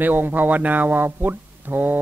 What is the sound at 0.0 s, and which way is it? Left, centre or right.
Speech, right.